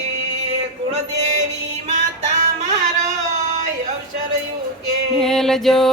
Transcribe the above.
કુળદેવી માતા મારો અવસર ઉકેલજો.